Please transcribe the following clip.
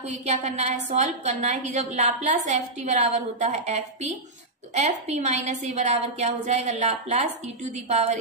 ये क्या करना है, सॉल्व करना है कि जब लाप्लास एफ टी बराबर होता है एफ पी, तो F P minus ए बराबर क्या हो जाएगा, Laplace e to the power।